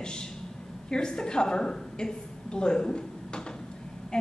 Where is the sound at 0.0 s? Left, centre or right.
Centre.